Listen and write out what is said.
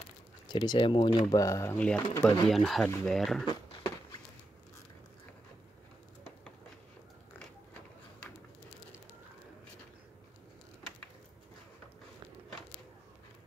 Jadi saya mau nyoba ngeliat bagian hardware.